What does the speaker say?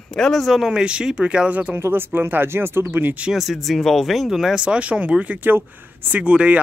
Elas eu não mexi porque elas já estão todas plantadinhas, tudo bonitinhas, se desenvolvendo, né? Só a Schomburgkia que eu segurei